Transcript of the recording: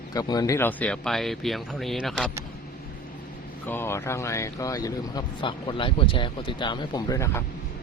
กับเงินที่เราเสียไปเพียงเท่านี้นะครับ ก็ถ้าไงก็อย่าลืมครับฝากกดไลค์กดแชร์กดติดตามให้ผมด้วยนะครับ